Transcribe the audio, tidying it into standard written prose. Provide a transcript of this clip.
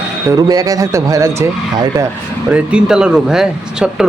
তো রুমে একাই থাকতে ভয় লাগছে। আর এটা মানে তিনতলার রুম, হ্যাঁ ছোট্ট।